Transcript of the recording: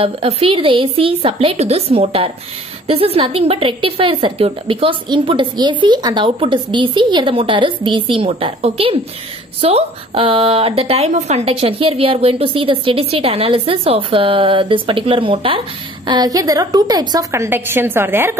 feed the AC supply to this motor. This is nothing but rectifier circuit because input is AC and the output is DC. Here the motor is DC motor. Okay. So at the time of conduction, here we are going to see the steady state analysis of this particular motor. Here there are two types of conductions are there.